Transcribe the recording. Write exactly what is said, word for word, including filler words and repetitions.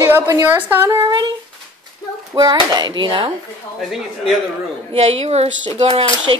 You open yours, Connor, already? Nope. Where are they? Do you know? I think it's in the other room. Yeah, you were sh- going around shaking.